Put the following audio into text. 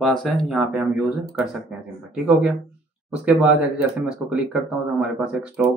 पास है, यहाँ पे हम यूज़ कर सकते हैं सिंपल, ठीक हो गया। उसके बाद जैसे मैं इसको क्लिक करता हूँ तो हमारे पास एक स्ट्रोक।